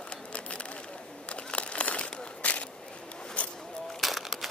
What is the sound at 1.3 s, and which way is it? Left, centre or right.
Crumpling, left.